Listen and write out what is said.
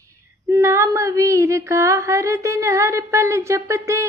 नाम वीर का हर दिन हर पल जपते।